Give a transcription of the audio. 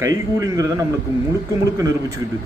கைகூலிங்கிறத நம்மளுக்கு முழுக்க முழுக்க நிரூபிச்சுக்கிட்டு.